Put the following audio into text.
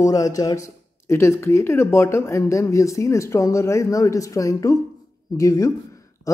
4-hour charts, it has created a bottom and then we have seen a stronger rise. Now it is trying to give you a